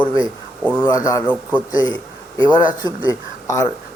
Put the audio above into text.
করবে অনুরাধা নক্ষত্রে। এবার আসলে আর।